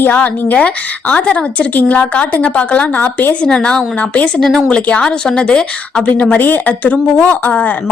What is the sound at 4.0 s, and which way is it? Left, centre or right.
A woman's voice, left.